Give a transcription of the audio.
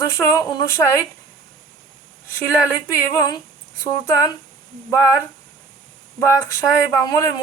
1459 শিলালিপি এবং সুলতান বারবাক সাহেব আমলে।